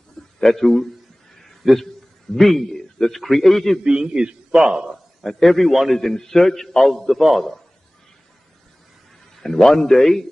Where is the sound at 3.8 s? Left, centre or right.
Centre.